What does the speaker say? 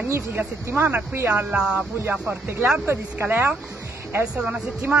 Magnifica settimana qui alla Puglia Forte Club di Scalea. È stata una settimana